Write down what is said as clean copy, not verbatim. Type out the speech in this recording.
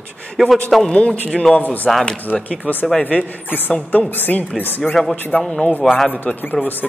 Eu vou te dar um monte de novos hábitos aqui que você vai ver que são tão simples, e eu já vou te dar um novo hábito aqui para você.